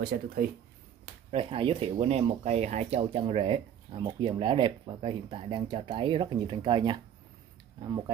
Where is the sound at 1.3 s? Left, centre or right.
Right.